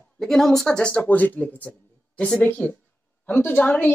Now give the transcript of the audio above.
लेकिन हम उसका जस्ट अपोजिट लेके चलेंगे। जैसे देखिए, हम तो जान रहे हैं।